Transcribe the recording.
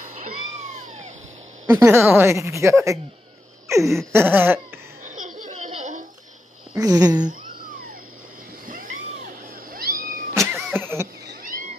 Oh my god.